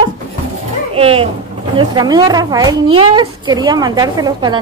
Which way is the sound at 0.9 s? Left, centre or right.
Right.